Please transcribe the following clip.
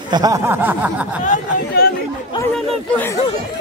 Ay, no, Johnny. Ay, yo no puedo.